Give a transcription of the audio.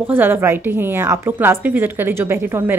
बहुत ज़्यादा वैरायटी ही है। आप लोग क्लास भी विजिट करें जो बहरिया टाउन में।